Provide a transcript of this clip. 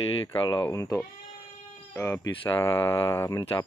Kalau untuk bisa mencapai